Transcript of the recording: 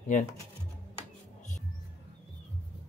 Yan.